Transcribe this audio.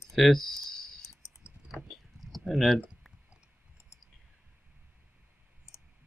This and add.